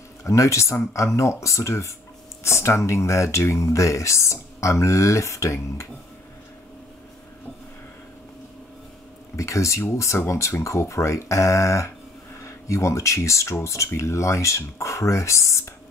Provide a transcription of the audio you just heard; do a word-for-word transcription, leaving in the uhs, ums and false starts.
And notice I'm, I'm not sort of standing there doing this, I'm lifting, because you also want to incorporate air. You want the cheese straws to be light and crisp.